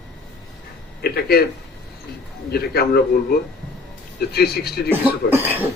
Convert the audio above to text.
এটাকে যেটাকে আমরা বলবো যে 360 ডিগ্রি সুপারভিশন।